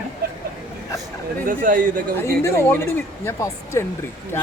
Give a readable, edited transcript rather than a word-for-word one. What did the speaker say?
എന്താ സായി ഇതൊക്കെ? ഓൾറെഡി ഞാൻ ഫസ്റ്റ് എൻട്രി.